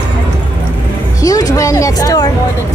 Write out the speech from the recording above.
Huge win next door.